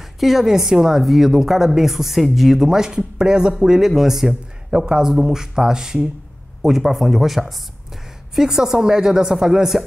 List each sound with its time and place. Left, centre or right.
0.2 s a woman's voice: centre